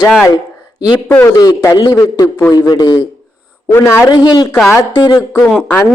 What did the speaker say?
என்றால் இப்போதே தள்ளிவிட்டு போய்விடு. உன் அருகில் காத்திருக்கும்.